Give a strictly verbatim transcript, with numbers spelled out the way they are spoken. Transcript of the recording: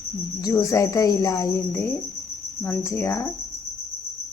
Juice అయితే ఇలా అయ్యింది మంచిగా.